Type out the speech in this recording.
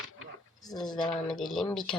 Hızlı hızlı devam edelim. Bir